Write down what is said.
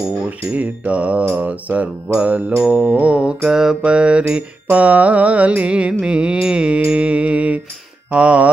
సర్వలోక పరిపాలిని.